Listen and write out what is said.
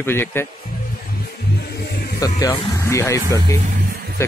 Project है Satya beehive करके।